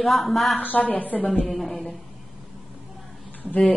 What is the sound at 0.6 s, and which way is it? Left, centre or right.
Speech, left.